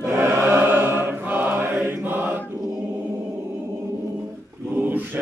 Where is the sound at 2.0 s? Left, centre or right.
Right.